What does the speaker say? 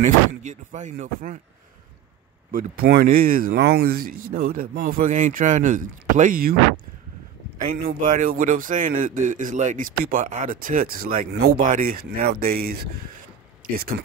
They finna get the fighting up front. But the point is, as long as, you know, that motherfucker ain't trying to play you, ain't nobody, what I'm saying is, it's like these people are out of touch. It's like nobody nowadays is